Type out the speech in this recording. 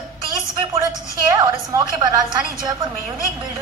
30वीं पुण्यतिथि है और इस मौके पर राजधानी जयपुर में यूनिक बिल्डर।